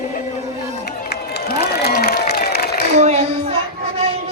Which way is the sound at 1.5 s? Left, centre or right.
Left.